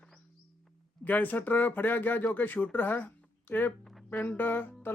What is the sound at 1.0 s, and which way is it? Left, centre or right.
Speech, left.